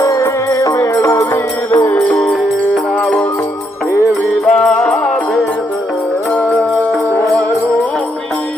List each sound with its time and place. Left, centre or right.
0.1 s music: left
1.9 s music: centre
4.4 s music: centre